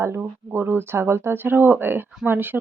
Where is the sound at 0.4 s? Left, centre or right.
Right.